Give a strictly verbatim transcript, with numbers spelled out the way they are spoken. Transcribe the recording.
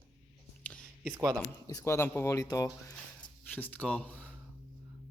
I składam. I składam powoli to wszystko.